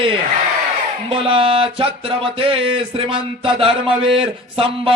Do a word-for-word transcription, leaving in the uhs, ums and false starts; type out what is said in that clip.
बोला छत्रपती श्रीमंत धर्मवीर संभ.